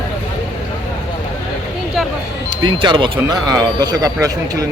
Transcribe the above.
3-4 বছর। 3-4 বছর না? দর্শক, আপনারা শুনছিলেন।